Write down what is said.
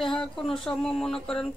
কোনো সময় মনে করেন।